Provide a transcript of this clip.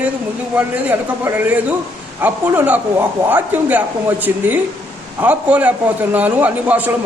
ముందుకు పడలేదు, వెనకబడలేదు. అప్పుడు నాకు ఒక వాక్యం జ్ఞాపకం వచ్చింది. ఆపుకోలేకపోతున్నాను, అన్ని భాషలు.